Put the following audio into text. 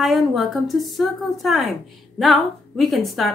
Hi and welcome to Circle Time. Now we can start.